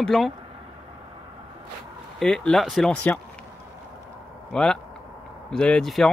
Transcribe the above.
Blanc. Et là, c'est l'ancien. Voilà. Vous avez la différence.